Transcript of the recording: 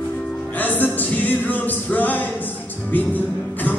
As the teardrops rise to meet the